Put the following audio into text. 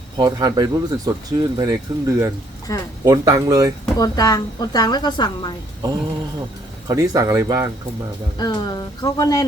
พอทานไปรู้สึกสดชื่นภายในครึ่งเดือน ค่ะ โอนตังเลย โอนตังโอนตังแล้วก็สั่งใหม่ อ๋อคราวนี้สั่งอะไรบ้างเข้ามาบ้าง เออเขาก็แนะ